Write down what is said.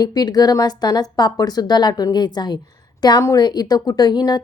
पीठ गरम असतानाच पापडसुद्धा लाटून घ्यायचा आहे. त्यामुळे इथं कुठंही न.